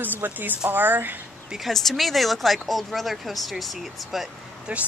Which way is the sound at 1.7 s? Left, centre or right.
Centre.